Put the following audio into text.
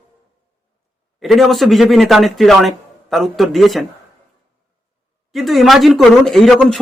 এটা নিয়ে অবশ্য বিজেপি নেতা নেত্রীরা অনেক তার উত্তর দিয়েছেন, কিন্তু ইমাজিন করুন এইরকম।